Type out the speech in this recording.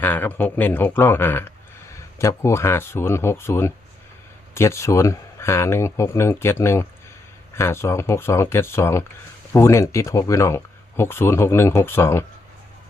5กับ6เน้น6ร่อง5จับคู่50 60 70 51 61 71 52 62 72ปูเน้นติด6พี่น้อง60 61 62